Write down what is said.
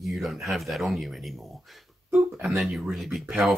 You don't have that on you anymore. Boop, and then your really big powerful.